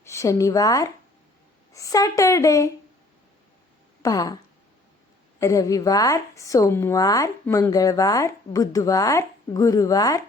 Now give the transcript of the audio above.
शनिवार, सॅटरडे. पहा, रविवार, सोमवार, मंगळवार, बुधवार, गुरुवार.